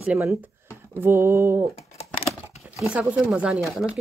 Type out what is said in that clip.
पिछले मंथ, वो ईसा को उसमें मज़ा नहीं आता ना उसकी।